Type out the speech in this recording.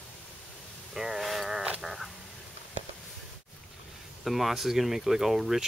The moss is gonna make it like all rich